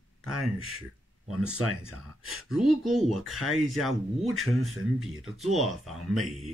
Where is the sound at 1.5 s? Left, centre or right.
Right.